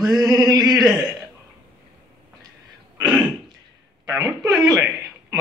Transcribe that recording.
Tamil பழங்களே.